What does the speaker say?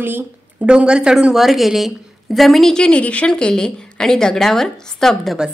डोंगर चढून वर गेले, जमिनीचे निरीक्षण केले आणि दगडावर स्तब्ध बसले.